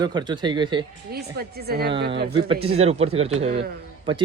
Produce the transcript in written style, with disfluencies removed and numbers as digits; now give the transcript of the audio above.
ખર્ચો થઈ ગયો છે. 20-25 હજાર. 25,000 ઉપરથી ખર્ચો થયો છે. 25.